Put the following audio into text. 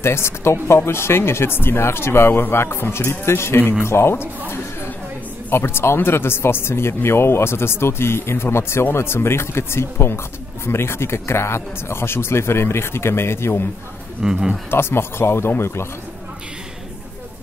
Desktop Publishing ist jetzt die nächste Welle weg vom Schreibtisch hin in die Cloud. Aber das andere, das fasziniert mich auch, also dass du die Informationen zum richtigen Zeitpunkt auf dem richtigen Gerät kannst ausliefern im richtigen Medium. Das macht Cloud auch möglich.